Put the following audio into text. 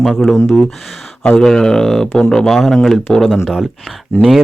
மகிழுந்து அதுகள் போன்ற வாகனங்களில் போகிறதென்றால்.